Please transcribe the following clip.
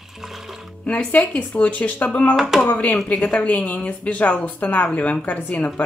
На всякий случай, чтобы молоко во время приготовления не сбежало, устанавливаем корзину.